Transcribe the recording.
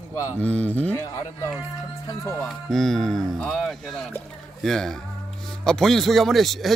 네, 아름다운 산소와 아, 대단합니다. 예. 아, 본인 소개 한번 해.